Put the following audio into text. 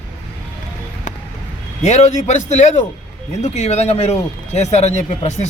ఏ రోజు ఈ పరిస్థితి లేదు, ఎందుకు ఈ విధంగా మీరు చేశారని చెప్పి ప్రశ్నిస్తున్నారు.